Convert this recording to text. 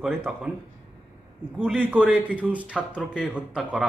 করে, তখন গুলি করে কিছু ছাত্রকে হত্যা করা।